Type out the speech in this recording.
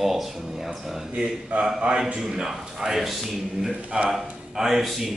Walls from the outside. I do not. I have seen.